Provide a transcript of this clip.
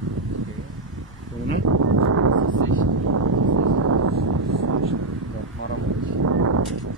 Ok. Pe una? Da, Maramureș.